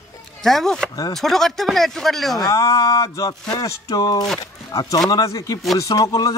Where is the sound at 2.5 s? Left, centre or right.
Left.